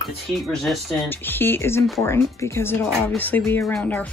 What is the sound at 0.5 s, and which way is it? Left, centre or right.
Speech, centre.